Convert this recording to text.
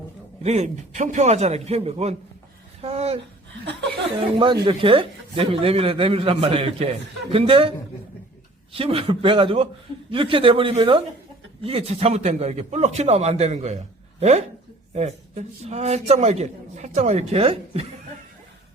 이렇게 평평하잖아요. 이렇게 평평. 그건 살짝만 이렇게 내밀으란 말이에요. 이렇게. 근데 힘을 빼가지고 이렇게 내버리면은 이게 잘못된 거예요. 이렇게 볼록 튀어나오면 안 되는 거예요. 예? 예. 살짝만 이렇게, 살짝만 이렇게.